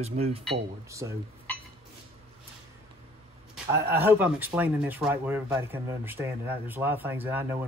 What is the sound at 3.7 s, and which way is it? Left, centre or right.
Speech, centre.